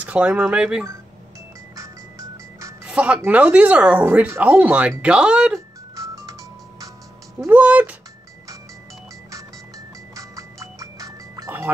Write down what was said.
Clymer, maybe? Fuck, no, these are original. Oh my god! What? Oh, I